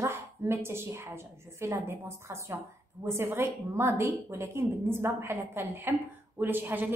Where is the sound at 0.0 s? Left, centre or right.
Right.